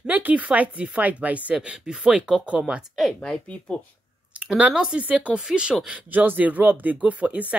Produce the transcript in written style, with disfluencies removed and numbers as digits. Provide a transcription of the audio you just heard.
Make him fight the fight by himself before he come come out. Hey, my people, una no see say confusion just dey rub dey go for inside.